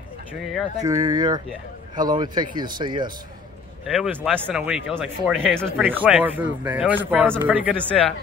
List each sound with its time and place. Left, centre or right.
0.3 s speech: centre
0.8 s speech: centre
3.8 s speech: centre